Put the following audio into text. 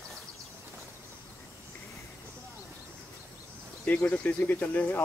1 metre spacing पे चल रहे हैं।